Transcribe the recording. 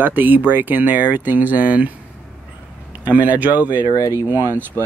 Got the ebrake in there, everything's in. I mean, I drove it already once, but